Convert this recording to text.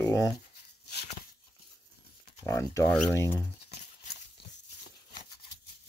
Ron Darling.